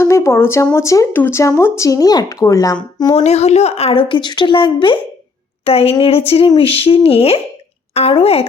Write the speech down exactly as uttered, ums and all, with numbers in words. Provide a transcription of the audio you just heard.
বড় চামচের দু চামচ চিনি অ্যাড করলাম। মনে হলো আরও কিছুটা লাগবে, তাই নেড়েচেড়ে মিশিয়ে নিয়ে আরও এক।